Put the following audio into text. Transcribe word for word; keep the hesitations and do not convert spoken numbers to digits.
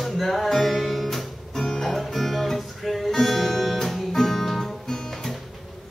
Night I'm not crazy.